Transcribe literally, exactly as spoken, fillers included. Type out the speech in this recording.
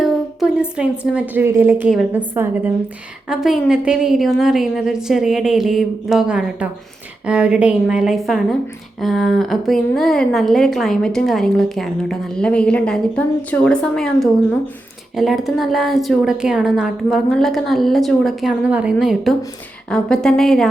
പൊന്നൂസ് ഫ്രണ്ട്സിന് മറ്റൊരു വീഡിയോയിലേക്ക് ഏവർക്കും സ്വാഗതം. അപ്പോൾ ഇന്നത്തെ വീഡിയോ എന്ന് പറയുന്നത് ഒരു ചെറിയ ഡെയിലി വ്ളോഗാണ് കേട്ടോ. ഒരു day in my ലൈഫാണ്. അപ്പോൾ ഇന്ന് നല്ലൊരു ക്ലൈമറ്റും കാര്യങ്ങളൊക്കെ ആയിരുന്നു കേട്ടോ. നല്ല വെയിലുണ്ടായിരുന്നു. ഇപ്പം ചൂട് സമയമാണെന്ന് തോന്നുന്നു. എല്ലായിടത്തും നല്ല ചൂടൊക്കെയാണ്. നാട്ടുമ്പുറങ്ങളിലൊക്കെ നല്ല ചൂടൊക്കെയാണെന്ന് പറയുന്നത് കേട്ടു. അപ്പോൾ തന്നെ.